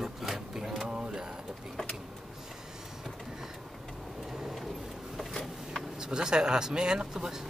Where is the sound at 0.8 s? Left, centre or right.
Centre.